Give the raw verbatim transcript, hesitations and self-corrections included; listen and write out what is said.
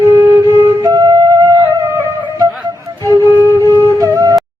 (no speech)